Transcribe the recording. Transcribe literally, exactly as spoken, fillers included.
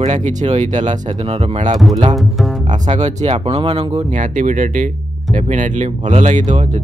ଏଭଳିଆ କିଛି ରହିଥିଲା ସେଦିନର ମେଳା ବୁଲା। ଆଶା କରୁଛି ଆପଣମାନଙ୍କୁ ନିହାତି ଭିଡ଼ିଓଟି ଡେଫିନେଟଲି ଭଲ ଲାଗିଥିବ। ଯଦି।